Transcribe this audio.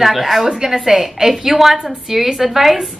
Exactly. I was gonna say, if you want some serious advice,